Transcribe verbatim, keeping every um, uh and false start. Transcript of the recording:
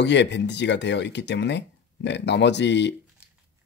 여기에 bandage가 되어 있기 때문에 네, 나머지.